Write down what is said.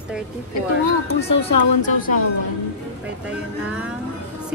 34. Ito nga, kung sausawan-sausawan. Buy tayo ng